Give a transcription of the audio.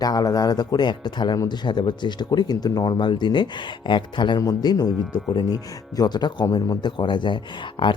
আলাদা আলাদা করে একটা থালার মধ্যে সাজাবার চেষ্টা করি, কিন্তু নর্মাল দিনে এক থালার মধ্যেই নৈবেদ্য করে নিই, যতটা কমের মধ্যে করা যায়। আর।